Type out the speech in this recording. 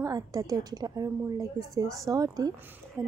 8টাতে উঠিলোঁ আৰু মোৰ লাগিছে চৰ্দি।